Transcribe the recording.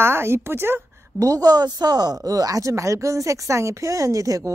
이쁘죠? 묵어서 아주 맑은 색상이 표현이 되고.